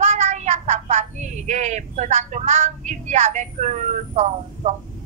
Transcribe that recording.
Là, il y a sa famille et présentement, il vit avec son